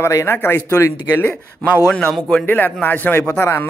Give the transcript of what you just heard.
ఎవరైనా క్రైస్తవులు ఇంటికి వెళ్ళి మా ఓన్ని నమ్ముకోండి లేకపోతే నాశనం అయిపోతారు అన్న.